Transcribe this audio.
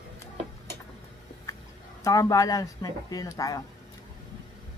Saka balance, may pipino tayo.